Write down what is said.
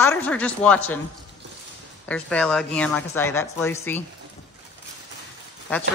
Spiders are just watching. There's Bella again. Like I say, that's Lucy. That's